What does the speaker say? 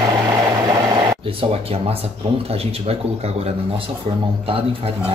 Pessoal, aqui a massa pronta, a gente vai colocar agora na nossa forma untada, enfarinhada.